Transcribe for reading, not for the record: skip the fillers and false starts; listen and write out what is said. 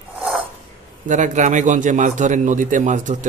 যারা গ্রামে গঞ্জে মাছ ধরেন, নদীতে মাছ ধরতে